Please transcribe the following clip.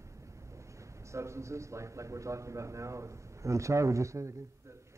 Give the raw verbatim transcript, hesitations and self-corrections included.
Substances like, like we're talking about now. I'm sorry, would you say it again? That